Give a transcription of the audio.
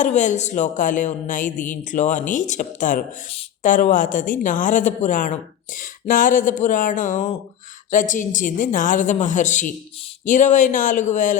6,000 శ్లోకాలే ఉన్నాయి దీంట్లో అని చెప్తారు. తరువాతది నారద పురాణం. నారద పురాణం రచించింది నారద మహర్షి. 24,000.